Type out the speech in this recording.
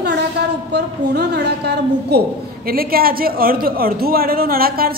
નળાકાર ઉપર પૂર્ણ નળાકાર મૂકો, એટલે કે આ જે અડધું વાળેલો નળાકાર.